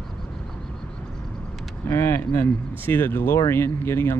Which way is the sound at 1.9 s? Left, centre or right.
Left.